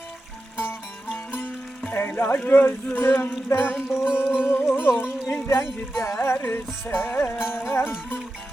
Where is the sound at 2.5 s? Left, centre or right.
Left.